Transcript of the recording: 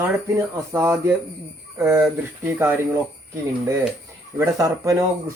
വ്യാഴത്തിന് അസാധ്യ ദൃഷ്ടി കാര്യങ്ങളൊക്കെ ഉണ്ട്. ഇവിടെ സർപ്പനോ.